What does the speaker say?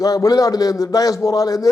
வெளிநாட்டிலேருந்து டயஸ்போராலேருந்து.